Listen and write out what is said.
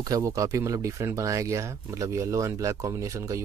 है वो काफ़ी मतलब डिफरेंट बनाया गया है, मतलब yellow and black combination का।